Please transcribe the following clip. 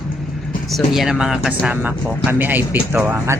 So, yan ang mga kasama ko. Kami ay pito. Ang